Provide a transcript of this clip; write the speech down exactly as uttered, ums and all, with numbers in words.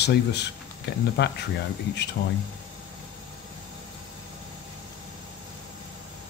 Save us getting the battery out each time.